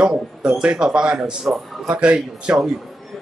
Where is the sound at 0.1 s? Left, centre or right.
Centre.